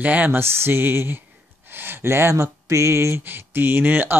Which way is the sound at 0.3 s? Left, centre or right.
Right.